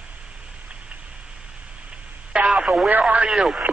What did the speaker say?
Alpha, where are you?